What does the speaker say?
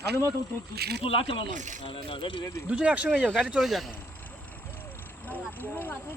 দুজন একসঙ্গে যাও, গাড়ি চলে যাক।